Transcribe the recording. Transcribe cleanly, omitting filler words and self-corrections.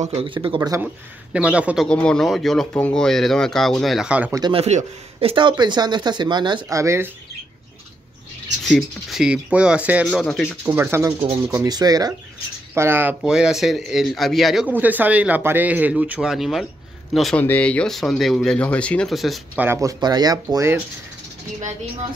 Que siempre conversamos, le mando foto como no, yo los pongo edredón a cada una de las jaulas por el tema de frío. He estado pensando estas semanas a ver si puedo hacerlo, no estoy conversando con mi suegra para poder hacer el aviario. Como ustedes saben, la pared es de Lucho Animal, no son de ellos, son de los vecinos. Entonces para ya poder Invadimos.